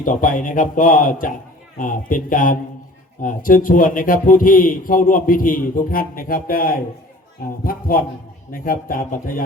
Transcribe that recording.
ต่อไปนะครับก็จะ เป็นการ เชิญชวนนะครับผู้ที่เข้าร่วมพิธีทุกท่านนะครับได้ พักผ่อนนะครับตามอัธยา